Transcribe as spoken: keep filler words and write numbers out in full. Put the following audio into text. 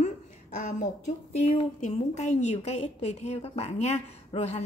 À, một chút tiêu thì muốn cay nhiều cay ít tùy theo các bạn nha. Rồi hành.